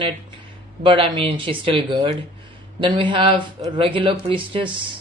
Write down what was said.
But I mean, she's still good. Then we have regular Priestess.